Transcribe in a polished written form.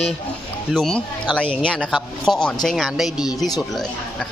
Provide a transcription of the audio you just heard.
หลุมอะไรอย่างเงี้ยนะครับข้ออ่อนใช้งานได้ดีที่สุดเลยนะครับ